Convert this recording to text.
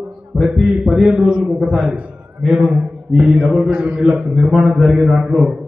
ప్రతి 15 రోజులకు ఒకసారి నేను ఈ డబుల్ బెడ్రూమ్ ఇళ్ల నిర్మాణం జరిగే దాంట్లో.